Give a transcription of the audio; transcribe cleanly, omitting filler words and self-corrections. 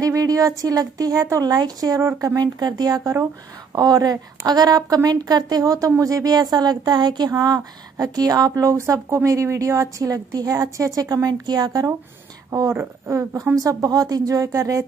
मेरी वीडियो अच्छी लगती है तो लाइक, शेयर और कमेंट कर दिया करो। और अगर आप कमेंट करते हो तो मुझे भी ऐसा लगता है कि हाँ, कि आप लोग सबको मेरी वीडियो अच्छी लगती है। अच्छे अच्छे कमेंट किया करो। और हम सब बहुत इंजॉय कर रहे।